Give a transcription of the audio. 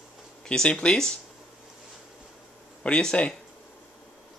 Can you say please? What do you say?